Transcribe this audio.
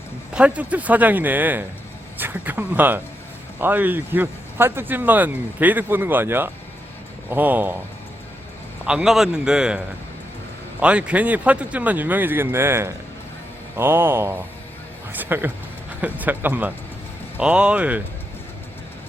팔뚝집 사장이네. 잠깐만. 아유, 팔뚝집만 개이득 보는 거 아니야? 어. 안 가봤는데. 아니, 괜히 팔뚝집만 유명해지겠네. 어. 잠깐만. 어이.